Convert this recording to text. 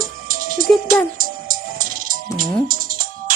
You get done.